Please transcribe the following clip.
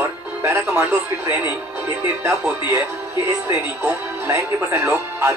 और para commandos की training इतनी टफ होती है कि इस ट्रेनिंग को 90% लोग।